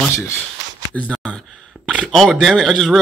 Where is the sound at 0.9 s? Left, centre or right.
Left.